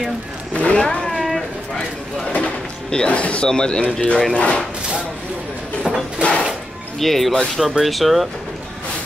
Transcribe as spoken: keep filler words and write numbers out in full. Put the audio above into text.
Bye. He got so much energy right now. Yeah, you like strawberry syrup?